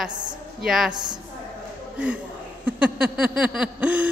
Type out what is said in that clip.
Yes. Yes.